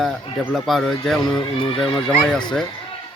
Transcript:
Developer হয়ে যায়, অনুযায়ী ওনার জামাই আছে।